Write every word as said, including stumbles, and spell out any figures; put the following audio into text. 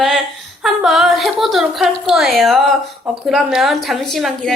한번 해보도록 할 거예요. 어, 그러면 잠시만 기다려.